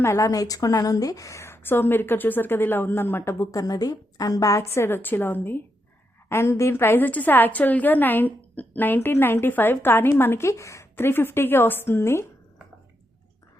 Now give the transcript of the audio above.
ఎలా నేర్చుకున్నాను ఉంది. సో మీరు ఇక్కడ చూసారు కదా, ఇలా ఉందన్నమాట బుక్ అన్నది. And back side వచ్చి ఇలా ఉంది. అండ్ దీని ప్రైస్ వచ్చేసి యాక్చువల్గా 1995, కానీ మనకి 350కే వస్తుంది.